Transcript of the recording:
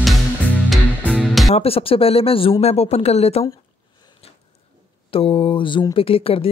यहाँ पे सबसे पहले मैं zoom app open कर लेता हूँ। तो जूम पे क्लिक कर दिया।